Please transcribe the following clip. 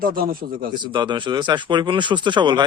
দরদামের সুযোগ আছে। কিছু দরদামের সুযোগ আছে। আর পরিপূর্ণ সুস্থ সবল ভাই।